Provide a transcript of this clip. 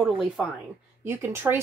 Totally fine. You can trace.